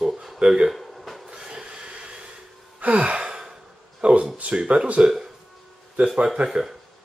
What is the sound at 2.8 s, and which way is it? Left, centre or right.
Gasp, right.